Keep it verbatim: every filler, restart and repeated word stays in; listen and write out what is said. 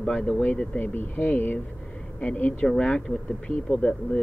By the way that they behave and interact with the people that live.